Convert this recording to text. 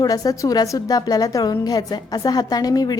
थोडासा चुरासुद्धा आपल्याला तळून घ्यायचा आहे. असं हाताने मी.